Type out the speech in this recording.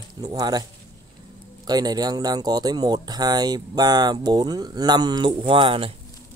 Nụ hoa đây. Cây này đang có tới 1, 2, 3, 4, 5 nụ hoa này.